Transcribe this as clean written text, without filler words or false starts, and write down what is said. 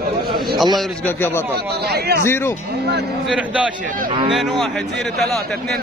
الله يرزقك يا بطل. 0 011 21 03 2.